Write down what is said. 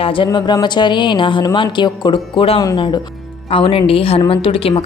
ఆజన్మ బ్రహ్మచారి అయిన హనుమాన్కి ఒక కొడుకు కూడా ఉన్నాడు. అవునండి, హనుమంతుడికి.